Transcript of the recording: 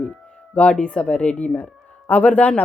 God is our Redeemer. அவர்தான்.